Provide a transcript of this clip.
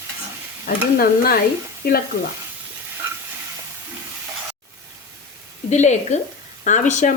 അത് നന്നായി ഇളക്കുക. ഇതിലേക്ക് ആവശ്യം.